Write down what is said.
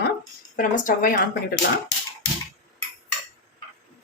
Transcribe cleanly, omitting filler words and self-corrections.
இப்போ நம்ம ஸ்டவ்வை ஆன் பண்ணிவிடலாம்.